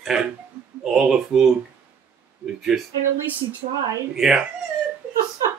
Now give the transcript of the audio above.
And all the food was just... And at least he tried. Yeah.